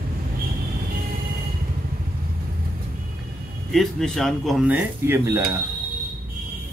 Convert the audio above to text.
इस निशान को हमने ये मिलाया।